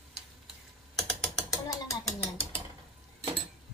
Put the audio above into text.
Kuluan lang natin yan.